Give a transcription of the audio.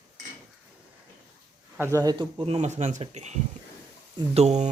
हा जो आहे तो पूर्ण मसरांसाठी. दोन.